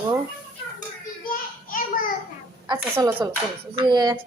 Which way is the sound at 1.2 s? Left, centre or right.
Left.